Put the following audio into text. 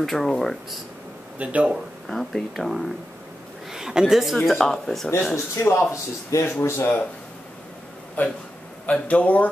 Drawers. The door. I'll be darned. And this was the office. Okay. This was two offices. This was a door.